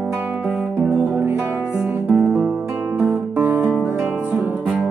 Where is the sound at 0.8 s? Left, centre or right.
Right.